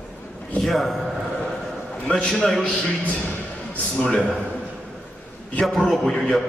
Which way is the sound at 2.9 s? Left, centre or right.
Left.